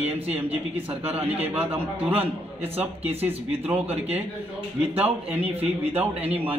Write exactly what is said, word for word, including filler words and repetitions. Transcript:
T M C M G P की सरकार आने के बाद हम तुरंत ये सब केसेस विड्रॉ करके without any fee, without any money.